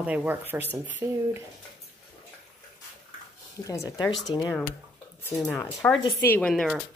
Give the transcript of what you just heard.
They work for some food. You guys are thirsty now. Zoom out. It's hard to see when they're